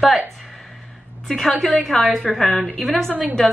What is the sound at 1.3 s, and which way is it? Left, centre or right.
Speech, centre.